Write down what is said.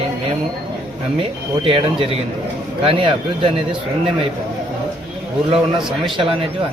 మేము నమ్మి ఓటు వేయడం జరిగింది. కానీ అభివృద్ధి అనేది శూన్యమైపోయింది. ఊర్లో ఉన్న సమస్యలు అనేటివి.